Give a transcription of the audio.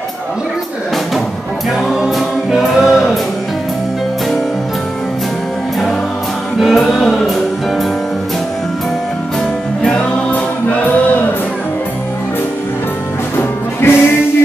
Look at that. Young blood, young blood, young blood. Can you